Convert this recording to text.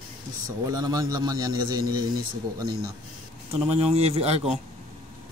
So wala namang laman yan kasi nilinis ko po kanina. Ito naman yung EVR ko.